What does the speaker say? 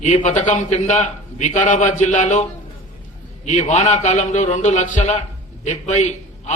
ఈ పథకం కింద వికారాబాద్ జిల్లాలో ఈ వానాకాలంలో 2,76,000.